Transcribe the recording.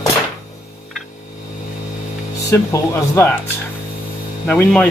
Simple as that. Now in my